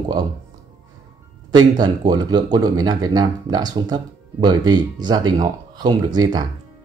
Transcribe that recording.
Của ông. Tinh thần của lực lượng quân đội miền Nam Việt Nam đã xuống thấp bởi vì gia đình họ không được di tản.